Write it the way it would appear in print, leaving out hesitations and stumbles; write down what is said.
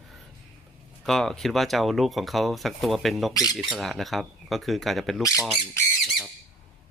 ก็คิดว่าจะเอาลูกของเขาสักตัวเป็นนกบินอิสระนะครับ ก็คือกะจะเป็นลูกป้อนนะครับ